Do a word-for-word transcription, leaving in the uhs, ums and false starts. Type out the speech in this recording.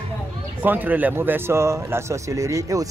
Contre les mauvais sorts, la sorcellerie et aussi.